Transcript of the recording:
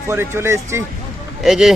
পরে চলে এসেছি। এই যে।